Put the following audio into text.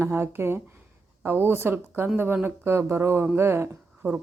ಹಾಕಿ ಅವು ಸ್ವಲ್ಪ ಕಂದು ಬಣ್ಣಕ್ಕೆ ಬರುವಂಗೆ.